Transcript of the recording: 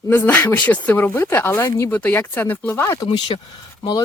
Не знаємо, що з цим робити, але нібито як це не впливає, тому що молода.